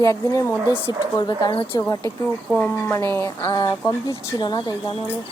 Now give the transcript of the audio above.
একদিনের মধ্যেই শিফট করবে, কারণ হচ্ছে ও ঘরটা একটু কম মানে কমপ্লিট ছিল না, তো এই কারণে হলো।